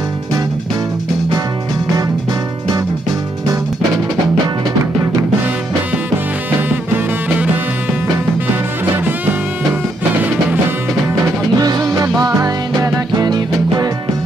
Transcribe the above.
I'm losing my mind and I can't even quit.